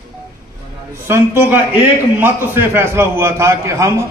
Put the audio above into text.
संतों का एक मत से फैसला हुआ था कि हम।